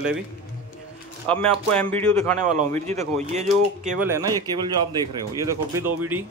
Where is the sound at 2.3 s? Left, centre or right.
Right.